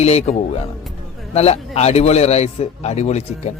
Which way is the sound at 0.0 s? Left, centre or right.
Left.